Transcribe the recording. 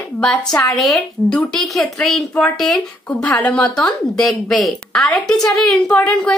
বা চারের দুটি ক্ষেত্রে ইম্পর্টেন্ট, খুব ভালো মতন দেখবে। আরেকটি চারের ইম্পর্টেন্ট।